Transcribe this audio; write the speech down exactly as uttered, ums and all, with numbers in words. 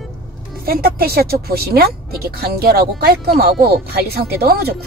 센터 fascia 쪽 보시면 되게 간결하고 깔끔하고 관리 상태 너무 좋고요.